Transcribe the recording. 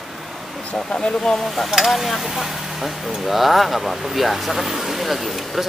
Bisa Kak melu ngomong, Pak, gak wani aku, Pak. Hah? Enggak apa-apa, biasa kan ini lagi. Terus.